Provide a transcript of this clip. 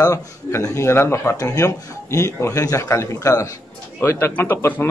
Se les sigue dando su atención y urgencias calificadas. Ahorita, ¿cuánto personal?